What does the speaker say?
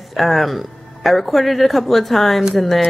I recorded it a couple of times and then